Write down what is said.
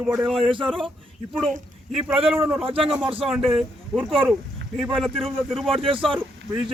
ఎలా చేశారో ఇప్పుడు ఈ ప్రజలు కూడా నువ్వు రాజ్యాంగం మారుస్తావంటే ఊరుకోరు, నీ పైన తిరుగుబాటు చేస్తారు.